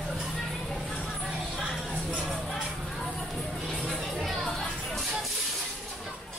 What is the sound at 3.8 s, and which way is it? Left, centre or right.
Music, centre.